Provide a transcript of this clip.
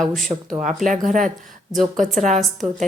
लावू शकतो. आपल्या घरात जो कचरा असतो.